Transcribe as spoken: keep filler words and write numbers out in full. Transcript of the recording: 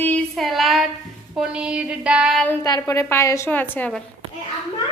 Salad, পনির, ডাল, তারপরে পায়েসও আছে আবার।